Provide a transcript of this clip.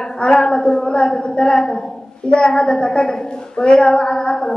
Calaamatu lmunaafiqi ثلاثة: إذا حدث كذب، وإذا وعد أخلف.